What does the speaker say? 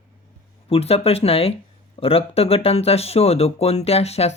पुढचा प्रश्न आहे, रक्तगटांचा शोध कोणत्या